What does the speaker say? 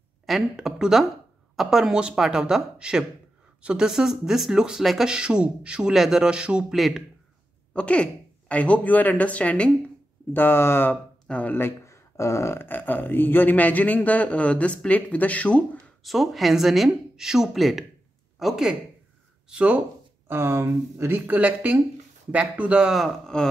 And up to the uppermost part of the ship. So this looks like a shoe leather or shoe plate. Okay, I hope you are understanding the you are imagining the this plate with a shoe, so hence the name shoe plate. Okay, so recollecting back to the